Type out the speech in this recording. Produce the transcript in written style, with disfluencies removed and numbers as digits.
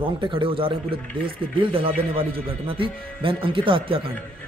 रोंगटे खड़े हो जा रहे हैं। पूरे देश के दिल दहला देने वाली जो घटना थी, बहन अंकिता हत्याकांड।